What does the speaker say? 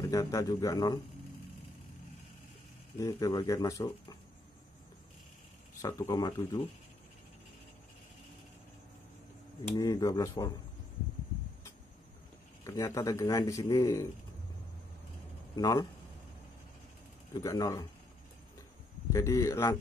Ternyata juga 0. Ini ke bagian masuk 1,7. Ini 12 volt. Ternyata tegangan di sini 0 juga 0. Jadi